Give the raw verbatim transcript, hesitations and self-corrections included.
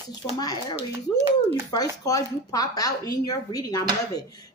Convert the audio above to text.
For my Aries. Ooh, your first card you pop out in your reading. I love it.